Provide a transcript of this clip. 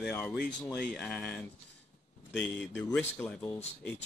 They are regionally and the risk levels each.